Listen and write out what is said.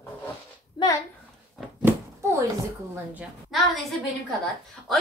Ben bu valizi kullanacağım. Neredeyse benim kadar.